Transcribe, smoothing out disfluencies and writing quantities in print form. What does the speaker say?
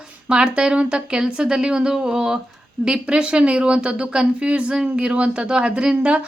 ಮಾಡ್ತಾ ಇರುವಂಥ ಕೆಲಸದಲ್ಲಿ ಒಂದು ಡಿಪ್ರೆಷನ್ ಇರುವಂಥದ್ದು, ಕನ್ಫ್ಯೂಸಿಂಗ್ ಇರುವಂಥದ್ದು, ಅದರಿಂದ.